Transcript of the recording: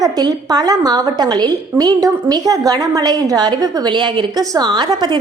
தமிழகத்தில் பல மாவட்டங்களில் மீண்டும் மிக கனமழை என்ற அறிவிப்பு வெளியாகியிருக்கு. ஸோ அதை பற்றி